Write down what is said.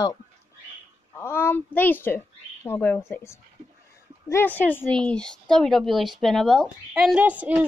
These two. I'll go with these. This is the WWE spinner belt, and this is